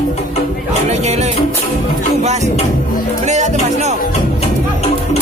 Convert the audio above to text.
Nyele-nyele. Tumbas. Ini ya tumbasno.